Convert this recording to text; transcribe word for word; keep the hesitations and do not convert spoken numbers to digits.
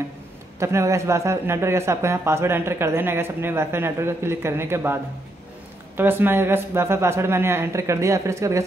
तो अपने guys wifi network guys आपको यहाँ पासवर्ड एंटर कर देना है गाइस अपने वाईफाई नेटवर्क पर क्लिक करने के बाद। तो गाइस मैं guys wifi password मैंने यहाँ एंटर कर दिया। फिर इसके बाद।